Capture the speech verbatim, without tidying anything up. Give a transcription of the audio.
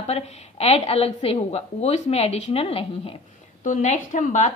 पर ऐड अलग से होगा, वो इसमें एडिशनल नहीं है। तो नेक्स्ट हम बात।